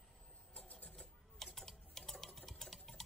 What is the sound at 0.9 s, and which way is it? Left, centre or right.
Sewing machine, centre.